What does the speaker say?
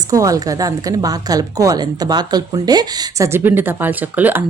చేసుకోవాలి కదా, అందుకని బాగా కలుపుకోవాలి. ఎంత బాగా కలుపుకుంటే సజ్జపిండి తపాల చెక్కలు.